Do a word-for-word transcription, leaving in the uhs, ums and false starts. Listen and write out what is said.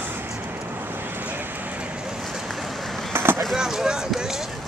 I got what up, man.